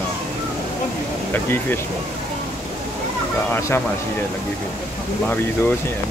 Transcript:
Lucky fish ပေါ့။ဒါအာရှမှာရှိတဲ့ lucky fish။ မြန်မာပြည်ဆိုရှင်။